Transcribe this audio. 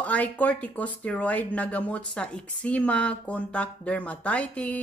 Ay corticosteroid na gamot sa eczema, contact dermatitis.